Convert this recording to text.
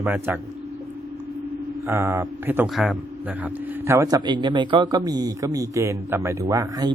มาจาก เพศตรงข้ามนะครับถามว่าจับเองได้ไหมก็มีเกณฑ์แต่หมายถึงว่าให้